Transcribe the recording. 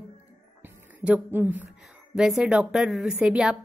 जो वैसे डॉक्टर से भी आप।